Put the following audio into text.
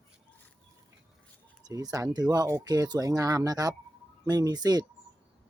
สีสันถือว่าโอเคสวยงามนะครับ ไม่มีซีด